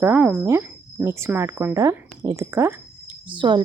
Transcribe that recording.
ಒಮ್ಮೆ ಮಿಕ್ಸ್ ಮಾಡ್ಕೊಂಡು ಇದಕ್ಕೆ ಸ್ವಲ್ಪ.